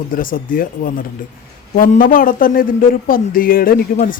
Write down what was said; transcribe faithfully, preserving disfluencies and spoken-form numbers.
സദ്യ വന്നിട്ടുണ്ട്. വന്ന പാടെ തന്നെ ഇതിന്റെ ഒരു പന്തികേട് എനിക്ക് മനസ്സിലായി.